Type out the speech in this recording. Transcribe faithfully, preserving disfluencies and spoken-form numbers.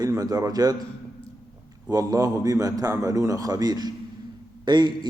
İlme derecat vallahu bima ta'malun habir. Ey.